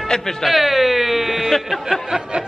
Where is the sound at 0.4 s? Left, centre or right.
Centre.